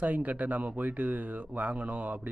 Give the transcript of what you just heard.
விவசாயிங்கிட்ட நம்ம போயிட்டு வாங்கணும். அப்படி.